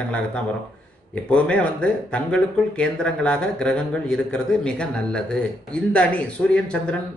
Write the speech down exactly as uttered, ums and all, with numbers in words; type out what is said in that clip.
கேந்திரங்களாகத்தான் வரும். எப்பவுமே வந்து தங்களுக்குள் கேந்திரங்களாக கிரகங்கள் இருக்கிறது மிக நல்லது. இந்த அணி சூரியன் சந்திரன்.